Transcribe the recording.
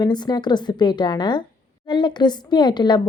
Evening snack recipe ആയിട്ടാണ്. നല്ല crispy ആയിട്ടുള്ള